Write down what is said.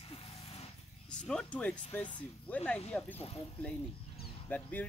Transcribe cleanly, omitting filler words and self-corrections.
It's not too expensive. When I hear people complaining that building